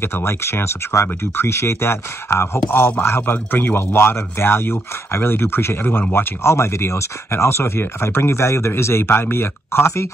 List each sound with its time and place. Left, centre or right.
0.0 s speech: left